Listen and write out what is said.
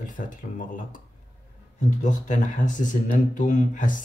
الفاتح المغلق. انتوا دلوقتي أنا حاسس ان أنتم حاسين.